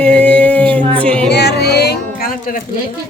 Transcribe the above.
Earring, কানেরটা রাখো।